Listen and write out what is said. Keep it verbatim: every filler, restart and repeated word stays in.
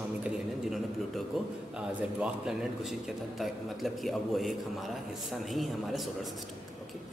Union, जिन्होंने Pluto को as a dwarf planet घोषित किया था, मतलब कि अब वो एक हमारा हिस्सा नहीं है हमारे सोलर सिस्टम का, ओके।